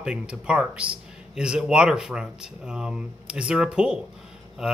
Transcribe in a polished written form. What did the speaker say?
To parks? Is it waterfront? Is there a pool?